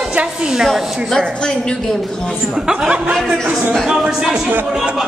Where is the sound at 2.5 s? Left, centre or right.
Centre.